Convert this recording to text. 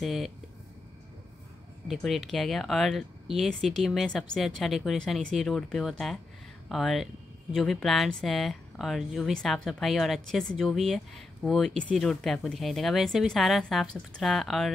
से डेकोरेट किया गया। और ये सिटी में सबसे अच्छा डेकोरेशन इसी रोड पे होता है। और जो भी प्लांट्स है और जो भी साफ़ सफाई और अच्छे से जो भी है वो इसी रोड पे आपको दिखाई देगा। वैसे भी सारा साफ़ सुथरा और।